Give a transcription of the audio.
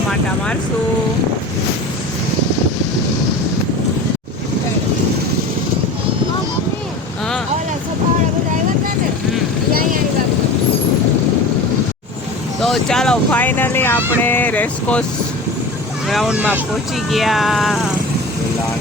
માટા મારશું. હા. ઓલા સભાવાળા બધા આવ્યા હતા ને, એ અહીંયા આવ્યા. તો ચાલો, ફાઇનલી આપણે રેસકોર્સ ગ્રાઉન્ડમાં પહોંચી ગયા.